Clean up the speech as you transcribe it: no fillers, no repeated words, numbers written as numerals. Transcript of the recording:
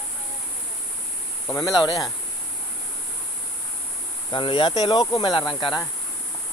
Comeme la oreja. Cuando ya esté loco me la arrancará.